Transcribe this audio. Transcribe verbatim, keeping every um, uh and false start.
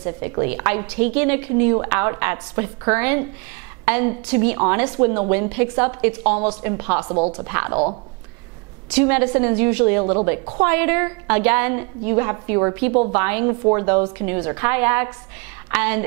Specifically, I've taken a canoe out at Swift Current, and to be honest, when the wind picks up, it's almost impossible to paddle. Two Medicine is usually a little bit quieter. Again, you have fewer people vying for those canoes or kayaks, and